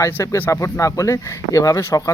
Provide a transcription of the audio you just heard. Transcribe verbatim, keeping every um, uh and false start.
আইএসএফকে support না করলে এভাবে সকাল।